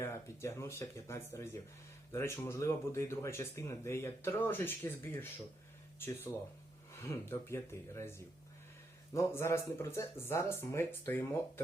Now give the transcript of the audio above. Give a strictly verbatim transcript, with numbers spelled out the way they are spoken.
Підтягнувся п'ятнадцять разів. До речі, можливо, буде і друга частина, де я трошечки збільшу число до п'яти разів. Ну, зараз не про це. Зараз ми стоїмо.